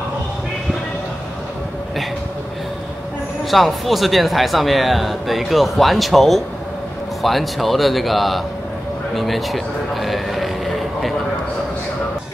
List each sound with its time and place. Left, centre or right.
3.4 s speech: centre